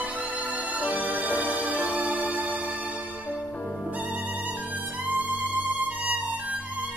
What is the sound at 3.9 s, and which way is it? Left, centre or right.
Violin, right.